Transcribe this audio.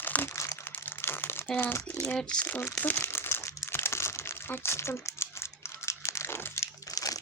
Biraz yırtıldı. Açtım.